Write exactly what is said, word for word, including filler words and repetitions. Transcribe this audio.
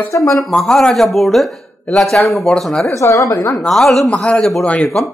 Customer Maharaja board எல்லா சேனலுக்கும் போட சொன்னார். ஸோ அதெல்லாம் பார்த்தீங்கன்னா நாலு மகாராஜா போர்டு வாங்கியிருக்கோம்.